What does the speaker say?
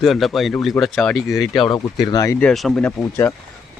കണ്ടപ്പോൾ അതിന്റെ ഉള്ളിൽ കൂടെ ചാടി കയറിയിട്ട് അവിടെ കുത്തിരുന്നു. അതിന്റെ ശേഷം പിന്നെ പൂച്ച.